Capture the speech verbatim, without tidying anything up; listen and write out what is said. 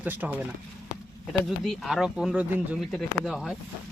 যথেষ্ট হবে না। এটা যদি আরও পনেরো দিন জমিতে রেখে দেওয়া হয়।